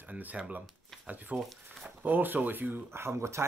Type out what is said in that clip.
and assemble them as before. But also, if you haven't got time